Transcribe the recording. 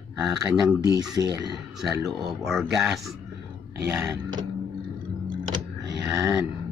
Kanyang diesel sa loob or gas. Ayan. Ayan.